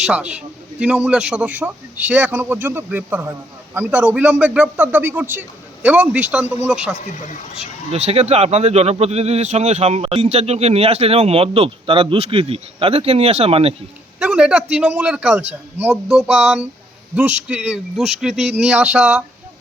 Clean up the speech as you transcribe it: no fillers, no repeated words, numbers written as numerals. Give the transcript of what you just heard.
বিশ্বাস, তৃণমূলের সদস্য, সে এখনো পর্যন্ত গ্রেপ্তার হয়নি। আমি তার অবিলম্বে গ্রেপ্তার দাবি করছি এবং দৃষ্টান্তমূলক শাস্তির দাবি করছি। তো সেক্ষেত্রে আপনাদের জনপ্রতিনিধিদের সঙ্গে তিন চারজনকে নিয়ে আসলেন এবং মদ্যপ তারা দুষ্কৃতী, তাদেরকে নিয়ে আসার মানে কি? দেখুন, এটা তৃণমূলের কালচার, মদ্যপান, দুষ্কৃতি নিয়ে আসা।